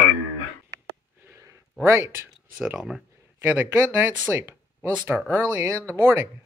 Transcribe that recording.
Right, said Elmer. Get a good night's sleep. We'll start early in the morning.